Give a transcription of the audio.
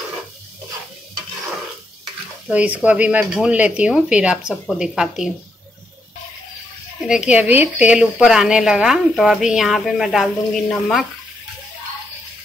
तो इसको अभी मैं भून लेती हूँ, फिर आप सबको दिखाती हूँ। देखिए अभी तेल ऊपर आने लगा, तो अभी यहाँ पे मैं डाल दूँगी नमक।